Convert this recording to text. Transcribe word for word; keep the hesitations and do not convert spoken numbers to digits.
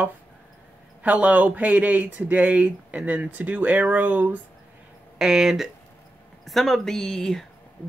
Hello, payday today, and then to do arrows. And some of the